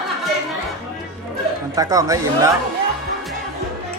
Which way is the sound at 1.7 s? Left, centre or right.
Centre.